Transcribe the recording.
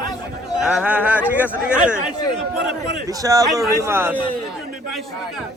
হ্যাঁ হ্যাঁ হ্যাঁ, ঠিক আছে ঠিক আছে। বিশাল বড় রুই মাছ।